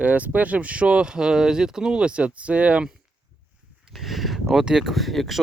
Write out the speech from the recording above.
З першим, що зіткнулося, це от якщо.